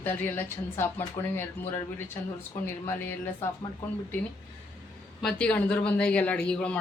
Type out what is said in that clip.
ಎಲ್ಲ ಚಂದ ಸಾಫ್ ಮಾಡ್ಕೊಂಡು, 2-3 ಅರ್ಬಿಲಿ ಚಂದ ಹೊರ್ಸ್ಕೊಂಡು, ನಿರ್ಮಾಲಿ ಎಲ್ಲ ಸಾಫ್ ಮಾಡ್ಕೊಂಡು ಬಿಟ್ಟಿನಿ. ಮತ್ತು ಈಗ ಅಣ್ದವ್ರು ಬಂದಾಗ ಎಲ್ಲ ಅಡುಗೆಗಳು.